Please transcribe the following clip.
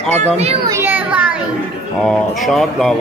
Ադամ։ Ու Եվային։ Հա, շատ լավ։